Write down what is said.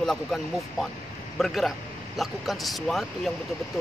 Lakukan move on, bergerak, lakukan sesuatu yang betul-betul.